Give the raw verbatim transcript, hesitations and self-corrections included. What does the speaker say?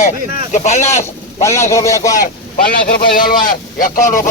ते पन्नास पन्नास रुपये एक वार, पन्नास रुपये दोन वार, एकावन्न रुपये.